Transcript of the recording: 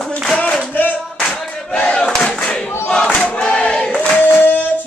Without a net.